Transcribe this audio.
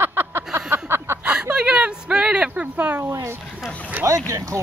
Look at him spraying it from far away. I ain't getting close.